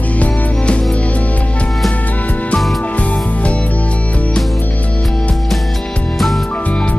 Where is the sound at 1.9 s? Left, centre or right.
Left.